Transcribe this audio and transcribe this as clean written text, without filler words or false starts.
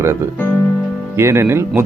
ஏனெனில்.